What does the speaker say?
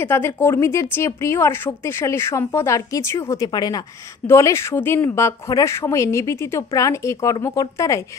তাদের কর্মীদের চেয়ে প্রিয় আর শক্তিশালী সম্পদ আর কিছু হতে পারে না। দলের সুদিন বা খরার সময়ে নিবেদিত প্রাণ এই কর্মকর্তারাই।